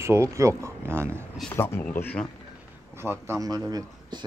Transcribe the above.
Soğuk yok yani İstanbul'da şu an. Ufaktan böyle bir.